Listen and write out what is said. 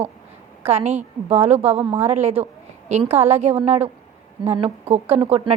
కానీ బాలు బావ మారలేదు, ఇంకా అలాగే ఉన్నాడు. నన్ను కుక్కను కొట్టినట్టు.